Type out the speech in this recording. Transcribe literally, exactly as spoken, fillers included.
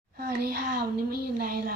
สวัสดีค่ะวันนี้มาอยู่ใน